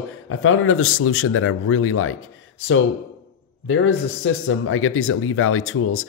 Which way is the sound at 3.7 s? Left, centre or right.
Left.